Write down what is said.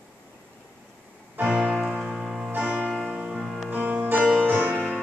(no speech)